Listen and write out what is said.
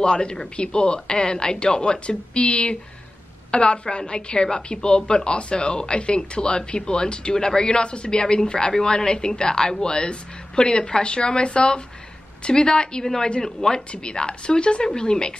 Lot of different people, and I don't want to be a bad friend. I care about people, but also I think to love people and to do whatever. You're not supposed to be everything for everyone, and I think that I was putting the pressure on myself to be that, even though I didn't want to be that. So it doesn't really make